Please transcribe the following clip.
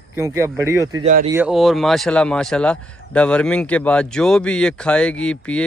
क्योंकि अब बड़ी होती जा रही है। और माशाल्लाह माशाल्लाह डिवॉर्मिंग के बाद जो भी ये खाएगी पिए।